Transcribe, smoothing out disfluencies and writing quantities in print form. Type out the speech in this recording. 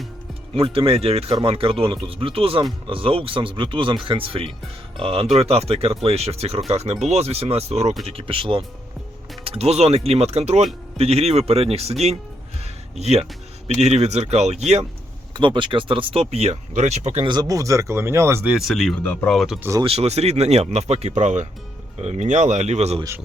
Мультимедіа від Harman Kardon тут з Bluetooth, з AUX, з Bluetooth, hands-free. Android Auto і CarPlay ще в цих роках не було, з 2018 року тільки пішло. Двозонний клімат-контроль, підігріви передніх сидінь є. Підігріви дзеркал є. Кнопочка старт-стоп є. До речі, поки не забув, дзеркало мінялось, здається, ліве. Да, праве тут залишилось рідне. Ні, навпаки, праве міняли, а ліве залишилось.